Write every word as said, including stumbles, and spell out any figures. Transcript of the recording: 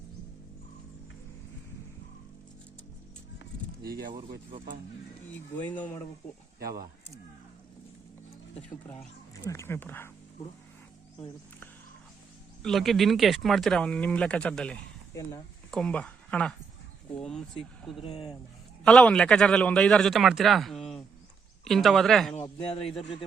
ಈಗ ಯಾವ ಊರಿಗೆ ಹೋಯ್ತಿ ಪಾಪ? ಈಗ ಗೋವಿಂದ ಮಾಡ್ಬೇಕು. ಯಾವ? ಲಕ್ಷ್ಮೀಪುರ. ಲಕ್ಷ್ಮೀಪುರ. ಬಿಡು. ಲೋಕಿ, ದಿನಕ್ಕೆ ಎಷ್ಟು ಮಾಡ್ತೀರಾ ಒಂದು ನಿಮ್ಮ ಲೆಕ್ಕಾಚಾರದಲ್ಲಿ? ಏನ? ಕೊಂಬ ಹಣ. ಕೋಮ್ ಸಿಕ್ಕಿದ್ರೆ. ಅಲ್ಲ, ಒಂದು ಲೆಕ್ಕಾಚಾರದಲ್ಲಿ ಒಂದು ಐದಾರು ಜೊತೆ ಮಾಡ್ತೀರಾ? ಹ್ಮ್. ಇಂಥವಾದ್ರೆ? ನಾನು ಒಬ್ಬನೇ ಆದ್ರೆ ಇದ್ರ ಜೊತೆ.